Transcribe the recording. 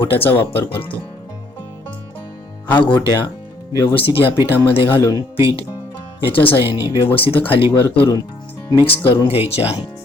घोट्याचा वापर करतो. हा घोट्या व्यवस्थित या पिठामध्ये घालून पीठ याच्या साहाय्याने व्यवस्थित खालीवर करून मिक्स करून घ्यायचे आहे.